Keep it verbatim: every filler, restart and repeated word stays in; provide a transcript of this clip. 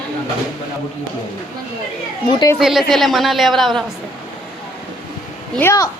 બૂટે સેલે સેલે મને લેવરાવરાવશે. લ્યો.